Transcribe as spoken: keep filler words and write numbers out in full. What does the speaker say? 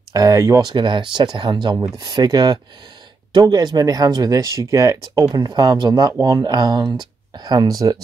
Uh, you also get a set of hands on with the figure. Don't get as many hands with this. You get open palms on that one and hands that